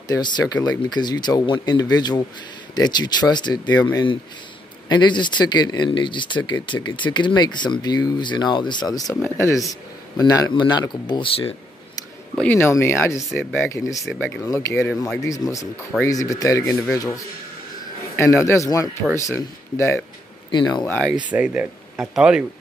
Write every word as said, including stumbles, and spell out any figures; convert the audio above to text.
There circulating because you told one individual that you trusted them, and and they just took it and they just took it, took it, took it to make some views and all this other stuff. Man, that is monot- monodical bullshit. But you know me, I just sit back and just sit back and look at it. I'm like, these must some crazy, pathetic individuals. And uh, there's one person that, you know, I say that I thought he